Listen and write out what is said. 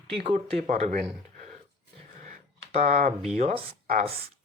বিক্রি করতে পারবেন। তা বিয়স আজ।